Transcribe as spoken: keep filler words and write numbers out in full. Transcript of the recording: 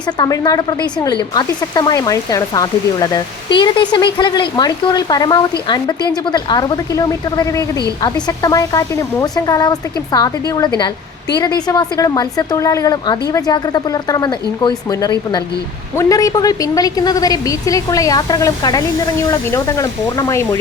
തമിഴ്നാട് പ്രദേശങ്ങളിലും അതിശക്തമായ മഴയ്ക്കാണ് സാധ്യതയുള്ളത്. തീരദേശ മേഖലകളിൽ മണിക്കൂറിൽ പരമാവധി അൻപത്തിയഞ്ച് മുതൽ അറുപത് കിലോമീറ്റർ വരെ വേഗതയിൽ അതിശക്തമായ കാറ്റിനും മോശം കാലാവസ്ഥയ്ക്കും സാധ്യതയുള്ളതിനാൽ തീരദേശവാസികളും മത്സ്യത്തൊഴിലാളികളും അതീവ ജാഗ്രത പുലർത്തണമെന്ന് ഇൻകോയിസ് മുന്നറിയിപ്പ് നൽകി. മുന്നറിയിപ്പുകൾ പിൻവലിക്കുന്നതുവരെ ബീച്ചിലേക്കുള്ള യാത്രകളും കടലിലിറങ്ങിയുള്ള വിനോദങ്ങളും പൂർണ്ണമായും.